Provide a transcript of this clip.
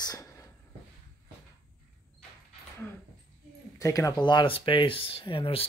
Taking up a lot of space, and there's